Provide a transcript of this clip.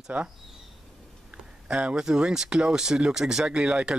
And with the wings closed, it looks exactly like a